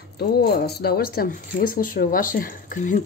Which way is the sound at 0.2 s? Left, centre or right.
Left.